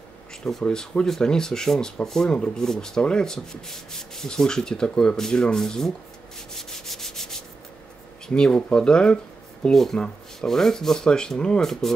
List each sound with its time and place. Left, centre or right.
0.4 s speech: centre
0.7 s sanding: centre
6.5 s rub: centre
8.3 s sanding: centre
8.7 s speech: centre
9.9 s sanding: centre